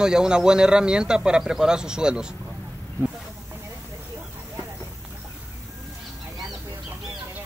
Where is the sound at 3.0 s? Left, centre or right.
Right.